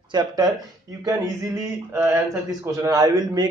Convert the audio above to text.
chapter, you can easily answer this question. And I will make